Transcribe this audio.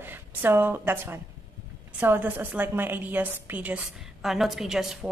So that's fun. So this is like my ideas pages, notes pages.